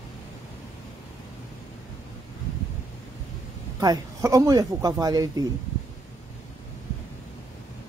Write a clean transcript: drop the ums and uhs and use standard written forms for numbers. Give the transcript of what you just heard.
Kae holomui e fuʻu kau fakalelei.